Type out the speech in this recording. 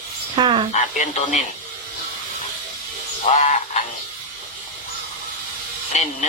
ค่ะ เปลี่ยนตัวเน้นว่าอันเน้น